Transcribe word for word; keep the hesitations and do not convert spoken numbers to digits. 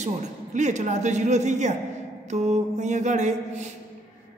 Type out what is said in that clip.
સોળ. ક્લિયર? ચલો, આ તો ઝીરો થઈ ગયા, તો અહીંયા આગળ.